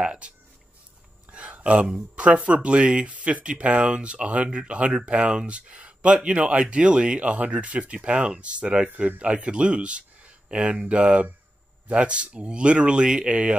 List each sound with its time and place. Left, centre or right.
0.0 s speech: centre
1.3 s a sound: right
2.0 s speech: right